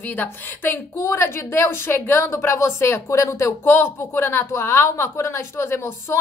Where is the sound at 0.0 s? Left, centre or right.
Left.